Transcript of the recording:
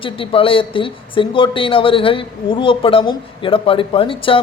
செட்டிப்பாளையத்தில் செங்கோட்டையன் அவர்கள் உருவப்படமும் எடப்பாடி பழனிசாமி.